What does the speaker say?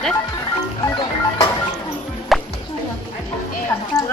네?